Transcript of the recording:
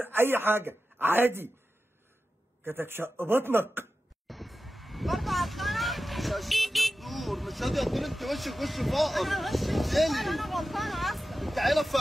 اي حاجة عادي. كتك شق بطنك. برضه غلطانة. مش هتدور، مش هتدور، انت وشك وش فقر. أنا وشي أنا غلطانة أصلا. انت عيله في.